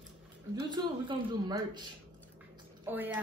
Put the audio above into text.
YouTube, we're gonna do merch. Oh yeah.